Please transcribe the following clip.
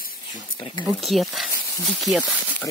Букет. Букет.